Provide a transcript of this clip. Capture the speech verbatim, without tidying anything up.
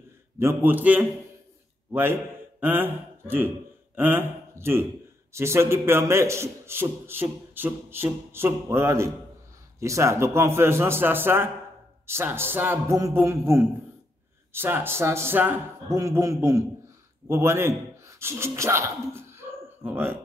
D'un côté, vous voyez, un, deux, un, deux. C'est ce qui permet, choup, choup, choup, choup, choup, choup, regardez. C'est ça. Donc en faisant ça, ça, ça, ça, boum, boum, boum. Ça, ça, ça, boum, boum, boum. Vous comprenez? Ouais.